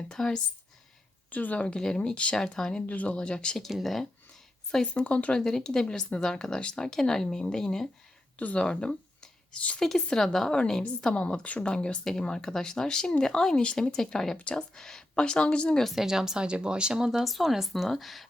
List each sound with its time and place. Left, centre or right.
0.1 s speech: centre
1.3 s speech: left
1.5 s speech: left
2.5 s speech: centre
2.8 s speech: left
3.2 s speech: centre
3.6 s speech: centre
4.9 s speech: left
5.3 s speech: centre
8.4 s speech: left
9.8 s speech: centre
16.0 s speech: centre
17.2 s speech: centre